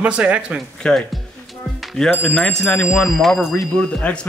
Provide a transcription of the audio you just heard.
I'm going to say X-Men. Okay. Yep, in 1991, Marvel rebooted the X-Men.